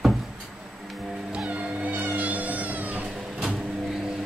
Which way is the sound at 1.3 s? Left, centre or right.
Right.